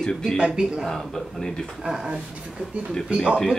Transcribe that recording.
Bit by bit lah. But only difficulty to pee.